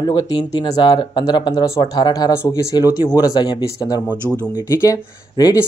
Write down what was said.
लोग 3-3 हज़ार, 15-1500, 18-1800 की सेल होती है, वो रज़ाइयाँ भी इसके अंदर मौजूद होंगी, ठीक है। रेट।